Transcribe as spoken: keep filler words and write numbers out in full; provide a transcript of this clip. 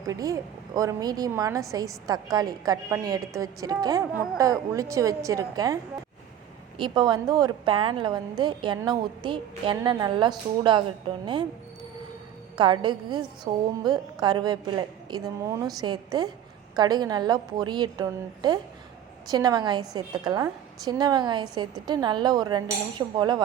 பிடி ஒரு மீடியமான சைஸ் தக்காளி கட் பண்ணி எடுத்து வச்சுருக்கேன். முட்டை உளிச்சு வச்சுருக்கேன். இப்போ வந்து ஒரு பேனில் வந்து எண்ணெய் ஊற்றி எண்ணெய் நல்லா சூடாகட்டும்னு கடுகு, சோம்பு, கருவேப்பிலை இது மூணும் சேர்த்து கடுகு நல்லா பொரியட்டுன்ட்டு சின்ன வெங்காயம் சேர்த்துக்கலாம். சின்ன வெங்காயம் சேர்த்துட்டு நல்லா ஒரு ரெண்டு நிமிஷம் போல்.